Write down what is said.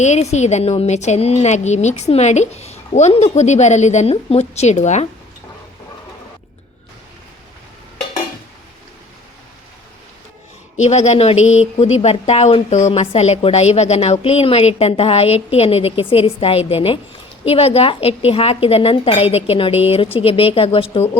ಸೇರಿಸಿ ಇದನ್ನು ಒಮ್ಮೆ ಚೆನ್ನಾಗಿ ಮಿಕ್ಸ್ ಮಾಡಿ ಒಂದು ಕುದಿ ಬರಲು ಇದನ್ನು ಮುಚ್ಚಿಡುವ. ಇವಾಗ ನೋಡಿ ಕುದಿ ಬರ್ತಾ ಉಂಟು ಮಸಾಲೆ ಕೂಡ. ಇವಾಗ ನಾವು ಕ್ಲೀನ್ ಮಾಡಿಟ್ಟಂತಹ ಎಟ್ಟಿಯನ್ನು ಇದಕ್ಕೆ ಸೇರಿಸ್ತಾ ಇದ್ದೇನೆ. ಇವಾಗ ಎಟ್ಟಿ ಹಾಕಿದ ನಂತರ ಇದಕ್ಕೆ ನೋಡಿ ರುಚಿಗೆ ಬೇಕಾಗುವಷ್ಟು.